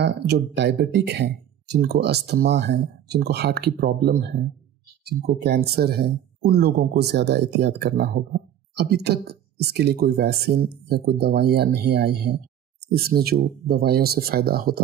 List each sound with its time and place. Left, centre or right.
0.0 s speech: right
5.4 s speech: right